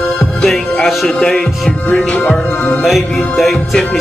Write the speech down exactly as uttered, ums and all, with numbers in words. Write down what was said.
Think I should date you, Brittany, or maybe date Tiffany.